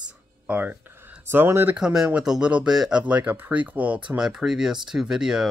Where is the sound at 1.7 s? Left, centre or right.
Centre.